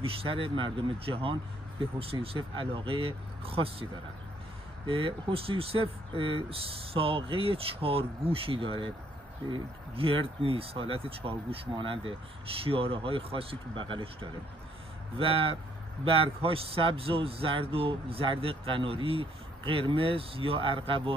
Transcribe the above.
بیشتر مردم جهان به حسین یوسف علاقه خاصی دارن. حسین یوسف ساقه چارگوشی داره، گرد نیست، حالت چارگوش ماننده، شیاره های خاصی تو بغلش داره و برگهاش سبز و زرد و زرد قناری، قرمز یا ارغوانی.